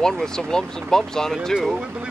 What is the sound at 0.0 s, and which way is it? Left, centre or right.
Speech, centre.